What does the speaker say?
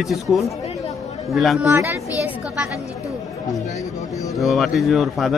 Which school belong to? Model PS Kopaganj 2. So what is your father?